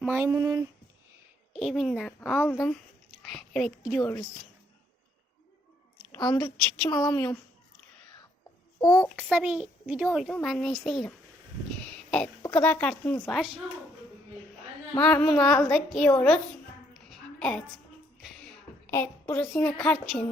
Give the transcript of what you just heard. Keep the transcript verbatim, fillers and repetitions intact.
Maymunun evinden aldım. Evet, gidiyoruz. Andır çekim alamıyorum. O kısa bir videoydu. Ben neyse gidiyorum. Evet, bu kadar kartımız var. Maymunu aldık, gidiyoruz. Evet. Evet, burası yine kart.